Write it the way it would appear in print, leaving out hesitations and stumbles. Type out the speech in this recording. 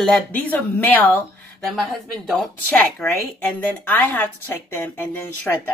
These are mail that my husband don't check, right? And then I have to check them and then shred them.